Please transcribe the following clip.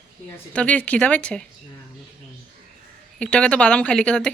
তোর কি খিদা পাচ্ছে? একটু আগে তো বাদাম খাইলি, কোথা?